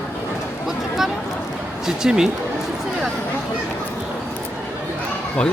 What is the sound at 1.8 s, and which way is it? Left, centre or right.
Speech, centre.